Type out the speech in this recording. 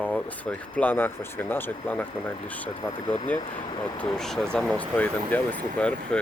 O swoich planach, właściwie naszych planach na najbliższe 2 tygodnie. Otóż za mną stoi ten biały Superb.